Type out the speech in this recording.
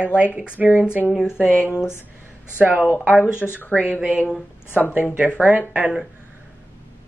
I like experiencing new things, so I was just craving something different, and